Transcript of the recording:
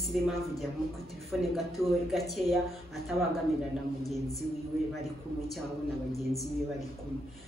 Umusirimu avugira muri telefone gato gakeya, atabangamira na mugenzi wiwe bari kumwe cyangwa na bagenzi be bari kumwe.